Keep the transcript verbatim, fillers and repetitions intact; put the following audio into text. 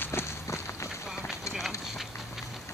Da habe ich gelernt,